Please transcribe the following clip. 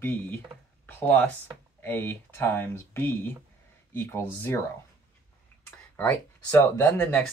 B plus A times B equals 0. All right, so then the next